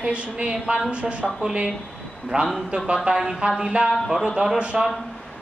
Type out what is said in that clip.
শুনে মানুষ সকলে, ভ্রান্ত কথা ইহা লীলা কর দর্শন।